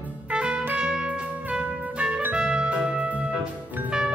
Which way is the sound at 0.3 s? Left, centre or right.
Centre.